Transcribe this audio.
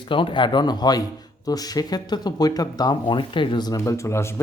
Discount add on হয়, তো সেক্ষেত্রে তো বইটার দাম অনেকটাই রিজনেবল চলে আসবে।